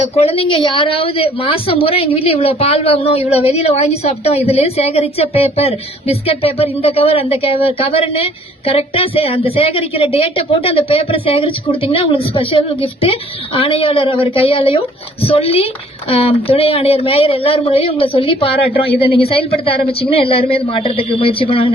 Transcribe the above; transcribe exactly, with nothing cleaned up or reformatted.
குழந்தைங்க யாராவது மாசம் பூரா எங்க வீட்டுல இவ்வளவு பால் வாங்கணும், இவ்வளவு வெளியில வாங்கி சாப்பிட்டோம், இதுலயே சேகரிச்ச paper, biscuit paper, இந்த கவர் அந்த கவர் கவர்னு கரெக்டா அந்த சேகரிக்கிற டேட்டை போட்டு அந்த பேப்பரை சேகரிச்சு கொடுத்தீங்கன்னா உங்களுக்கு ஸ்பெஷல் கிஃப்ட் ஆணையாளர் அவர் கையாலையும் சொல்லி, ஆம், துணை ஆணையர், மேயர் எல்லாரும் முறையும் உங்களை சொல்லி பாராட்டுறோம். இதை நீங்க செயல்படுத்த ஆரம்பிச்சீங்கன்னா எல்லாருமே இது மாற்றத்துக்கு முயற்சி பண்ணுவாங்க.